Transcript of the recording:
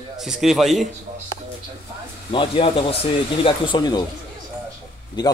Se inscreva aí. Não adianta você desligar aqui o som de novo. Ligar.